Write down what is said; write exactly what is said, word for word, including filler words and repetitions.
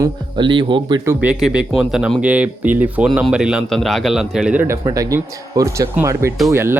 ಅಲ್ಲಿ ಹೋಗ್ಬಿಟ್ಟು ಬೇಕೇ ಬೇಕು ಅಂತ, ನಮಗೆ ಇಲ್ಲಿ ಫೋನ್ ನಂಬರ್ ಇಲ್ಲ ಅಂತಂದ್ರೆ ಆಗಲ್ಲ ಅಂತ ಹೇಳಿದರೆ, ಡೆಫಿನೆಟಾಗಿ ಅವರು ಚೆಕ್ ಮಾಡಿಬಿಟ್ಟು ಎಲ್ಲ.